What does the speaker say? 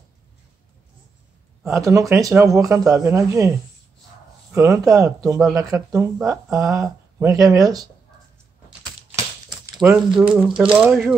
Ah, tu não quer ensinar, eu vou cantar, Bernardinho. Canta, tumba lacatumba, ah. Como é que é mesmo? Quando o relógio